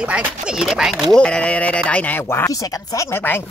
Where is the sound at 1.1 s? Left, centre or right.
Centre.